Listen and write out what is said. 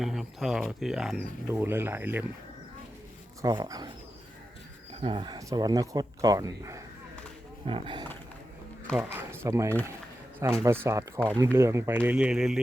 นะครับเท่าที่อ่านดูหลาย ๆ เล่ม ก็ สวรรคตก่อน ก็สมัยสร้างปราสาทขอมเรืองไปเรื่อยๆเรื่อยๆ